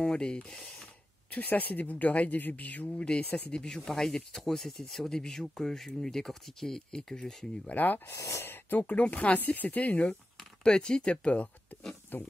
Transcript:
Tout ça, c'est des boucles d'oreilles, des vieux bijoux. Ça, c'est des bijoux pareils, des petites roses. C'était sur des bijoux que je suis venue décortiquer et que je suis venue, voilà. Donc, le principe, c'était une petite porte. Donc,